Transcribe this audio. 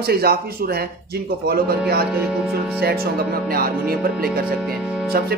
से इजाफी सुर हैं जिनको फॉलो करके आज का ये खूबसूरत सैड सॉन्ग अपने अपने हारमोनियम पर प्ले कर सकते हैं। सबसे।